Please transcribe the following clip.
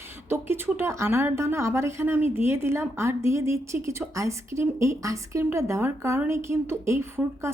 তো কিছুটা আনারদানা আবার এখানে আমি দিয়ে দিলাম, আর দিয়ে দিচ্ছি কিছু আইসক্রিম। এই আইসক্রিমটা দেওয়ার কারণে কিন্তু এই ফ্রুট।